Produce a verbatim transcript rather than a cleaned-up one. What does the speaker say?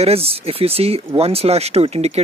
Whereas if you see one slash two, it indicates